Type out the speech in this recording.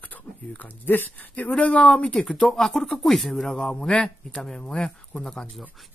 という感じです。で、裏側見ていくと、あ、これかっこいいですね。裏側もね。見た目もね、こんな感じの。